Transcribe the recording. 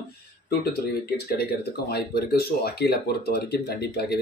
2 to 3 wickets கிடைக்கிறதுக்கும் வாய்ப்பு இருக்குது. So அகிலை பொறுத்த வரைக்கும் கண்டிப்பாகவே.